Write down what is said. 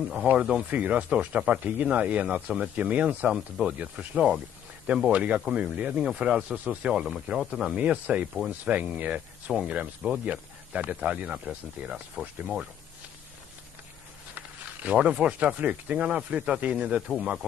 Har de fyra största partierna enats om ett gemensamt budgetförslag. Den borgerliga kommunledningen får alltså Socialdemokraterna med sig på en svångremsbudget där detaljerna presenteras först imorgon. Nu har de första flyktingarna flyttat in i det tomma.